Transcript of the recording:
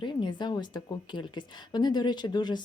Гривні за ось таку кількість. Вони, до речі, дуже